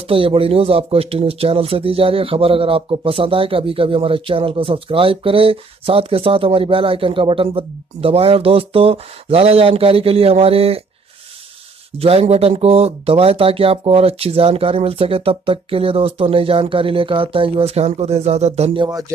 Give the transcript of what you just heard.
दोस्तों ये बड़ी न्यूज़ आपको ST news channel से दी जा रही है। खबर अगर आपको पसंद आए कभी कभी हमारे चैनल को सब्सक्राइब करें, साथ के साथ हमारी बेल आइकन का बटन दबाएं और दोस्तों ज़्यादा जानकारी के लिए हमारे ज्वाइन बटन को दबाएं ताकि आपको और अच्छी जानकारी मिल सके। तब तक के लिए दोस्तों नई जानकारी लेकर आते हैं। यूएस खान को दें ज़्यादा धन्यवाद।